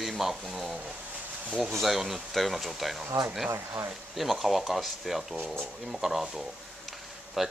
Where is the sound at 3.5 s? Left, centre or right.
Right.